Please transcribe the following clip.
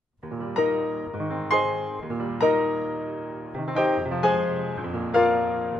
(no speech)